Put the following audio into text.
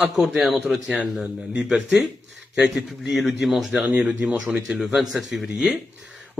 Accordé un entretien Liberté, qui a été publié le dimanche dernier, le dimanche on était le 27 février.